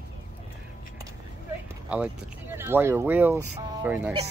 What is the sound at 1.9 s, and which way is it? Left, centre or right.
Speech, centre.